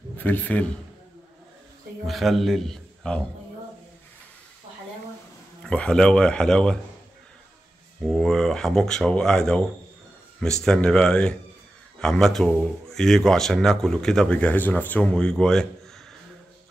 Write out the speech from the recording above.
فلفل مخلل اهو، وحلاوة. وحلاوة يا حلاوة. وحموكش اهو قاعد اهو مستني بقى إيه عمته يجوا عشان ناكل وكده، بيجهزوا نفسهم ويجوا إيه.